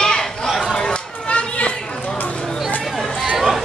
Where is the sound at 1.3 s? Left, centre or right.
Left.